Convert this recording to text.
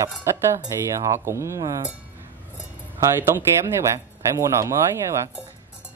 Chọc ít á, thì họ cũng hơi tốn kém nha các bạn, phải mua nồi mới nha các bạn.